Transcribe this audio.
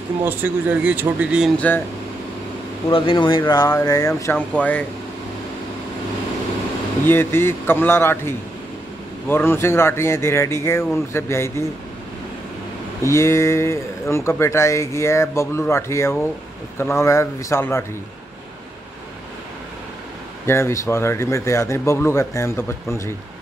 मौसी गुजर गई, छोटी थी इनसे, पूरा दिन वहीं रहे हम, शाम को आए। ये थी कमला राठी, वरुण सिंह राठी हैं धीरेडी के, उनसे ब्याही थी। ये उनका बेटा एक ही है, बबलू राठी है वो, उसका नाम है विशाल राठी। जय विश्वास राठी, मेरे तो याद नहीं, बबलू कहते हैं हम तो बचपन से ही।